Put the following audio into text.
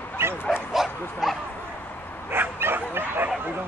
This guy.